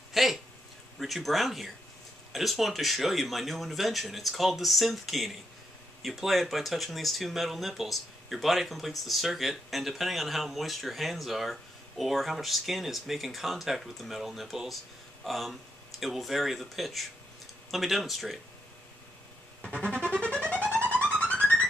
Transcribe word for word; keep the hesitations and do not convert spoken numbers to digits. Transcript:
Hey, Richie Brown here. I just wanted to show you my new invention. It's called the Synthkini. You play it by touching these two metal nipples. Your body completes the circuit, and depending on how moist your hands are, or how much skin is making contact with the metal nipples, um, it will vary the pitch. Let me demonstrate.